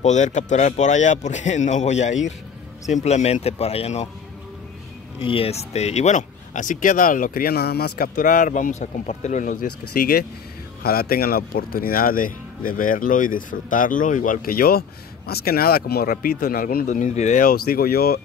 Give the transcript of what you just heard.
Poder capturar por allá porque no voy a ir, simplemente para allá no. Y bueno, así queda, lo quería nada más capturar. Vamos a compartirlo en los días que sigue. Ojalá tengan la oportunidad de verlo y disfrutarlo igual que yo. Más que nada, como repito en algunos de mis videos, digo yo,